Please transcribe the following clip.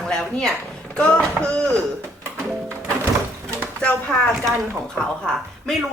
แล้วเนี่ย ก็คือ เจ้าผ้ากั้นของเขาค่ะ ไม่รู้